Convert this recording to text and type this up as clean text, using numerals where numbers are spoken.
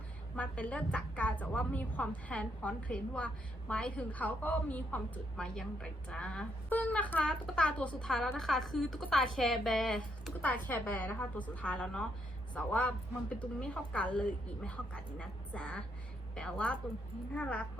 มันเป็นเรื่องจากการจะว่ามีความแทนพอนเทนว่าหมายถึงเขาก็มีความจุดหมายอย่างไรจ้าซึ่งนะคะตุ๊กตาตัวสุดท้ายแล้วนะคะ คือตุ๊กตา Care Bear ตุ๊กตา Care Bear นะคะ ตัวสุดท้ายแล้วเนาะแต่ว่ามันเป็นตรงไม่เท่ากันเลยอีกไม่เท่ากันอีกนะจ๊ะแต่ว่าตรงนี้น่ารัก